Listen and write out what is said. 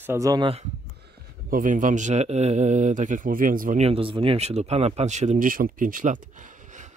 Sadzona. Powiem wam, że tak jak mówiłem, dzwoniłem, dozwoniłem się do pana. Pan 75 lat.